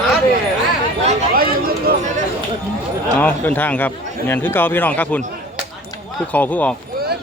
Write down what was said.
เอาเดินทางครับเนี่ยคือเก่าพี่น้องครับคุณ ผู้คอผู้ออก